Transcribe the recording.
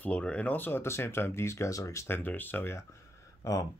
Floater. And also at the same time, these guys are extenders. So yeah.